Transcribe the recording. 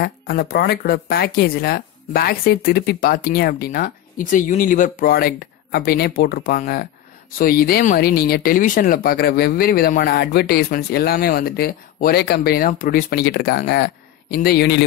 அந்த ப்ராடக்டோட பேக்கேஜில் back side திருப்பி பார்த்தீங்க அப்படின்னா it's a Unilever product அப்படின்னே போட்டிருப்பாங்க. ஸோ இதே மாதிரி நீங்கள் டெலிவிஷனில் பார்க்குற வெவ்வேறு விதமான அட்வர்டைஸ்மெண்ட்ஸ் எல்லாமே வந்துட்டு ஒரே கம்பெனி தான் ப்ரொடியூஸ் பண்ணிக்கிட்டு இருக்காங்க, இந்த யூனிலிவர்.